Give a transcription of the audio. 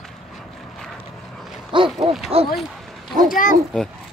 Hocam. Heh.